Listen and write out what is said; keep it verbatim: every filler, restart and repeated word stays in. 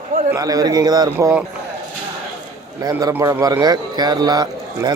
நாளை வரைக்கும் இங்கே தான் இருப்போம். நேந்திரம் பழம் பாருங்கள், கேரளா.